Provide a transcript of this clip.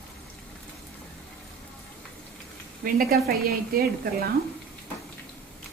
வெண்டைக்காய் ஃப்ரை ஆகிட்டு எடுத்துடலாம்.